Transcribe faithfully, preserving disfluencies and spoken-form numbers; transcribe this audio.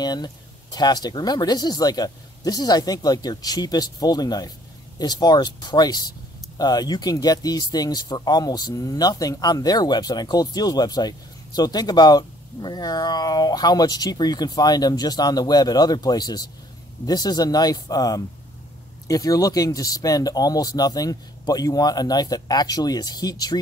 Fantastic. Remember, this is like a, this is I think like their cheapest folding knife as far as price. Uh, you can get these things for almost nothing on their website, on Cold Steel's website. So think about how much cheaper you can find them just on the web at other places. This is a knife, um, if you're looking to spend almost nothing, but you want a knife that actually is heat treated.